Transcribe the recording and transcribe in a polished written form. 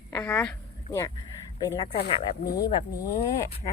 นะคะ เนี่ยเป็นลักษณะแบบนี้แบบนี้นะ